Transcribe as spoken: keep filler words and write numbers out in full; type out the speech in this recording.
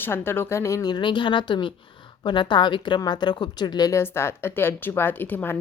शांत डोक्याने निर्णय घ्या ना तुम्ही. पण आता विक्रम मात्र खूप चिडलेले असतात. ते अजिबात इथे मान्य.